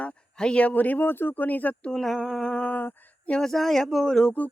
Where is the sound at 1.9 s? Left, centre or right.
Centre.